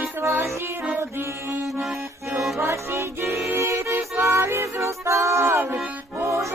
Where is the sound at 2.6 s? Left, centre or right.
Right.